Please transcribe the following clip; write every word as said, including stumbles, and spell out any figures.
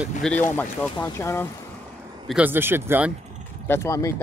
Video on my Skullclown channel because this shit's done. That's why I made that.